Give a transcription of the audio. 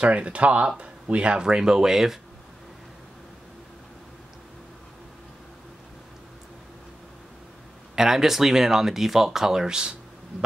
Starting at the top, we have Rainbow Wave. And I'm just leaving it on the default colors.